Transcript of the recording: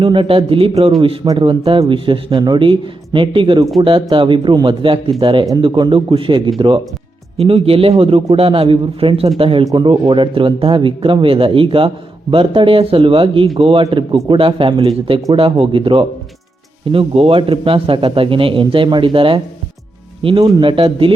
ಇನ್ನು ನಟ ದಿಲೀಪ್ ರವರು ವಿಶ್ ಮಾಡಿರುವಂಥ ವಿಶಸ್ನ ನೋಡಿ ನೆಟ್ಟಿಗರು ಕೂಡ ತಾವಿಬ್ರು ಮದುವೆ ಆಗ್ತಿದ್ದಾರೆ ಎಂದುಕೊಂಡು ಖುಷಿಯಾಗಿದ್ರು. ಇನ್ನು ಎಲ್ಲೇ ಹೋದರೂ ಕೂಡ ನಾವಿಬ್ರು ಫ್ರೆಂಡ್ಸ್ ಅಂತ ಹೇಳ್ಕೊಂಡು ಓಡಾಡ್ತಿರುವಂತಹ ವಿಕ್ರಮ್ ವೇದ ಈಗ ಬರ್ತಡೆಯ ಸಲುವಾಗಿ ಗೋವಾ ಟ್ರಿಪ್ಗೂ ಕೂಡ ಫ್ಯಾಮಿಲಿ ಜೊತೆ ಕೂಡ ಹೋಗಿದ್ರು. ಇನ್ನು ಗೋವಾ ಟ್ರಿಪ್ನ ಸಖತ್ತಾಗಿನೇ ಎಂಜಾಯ್ ಮಾಡಿದ್ದಾರೆ. ಇನ್ನು ನಟ ದಿಲೀಪ್.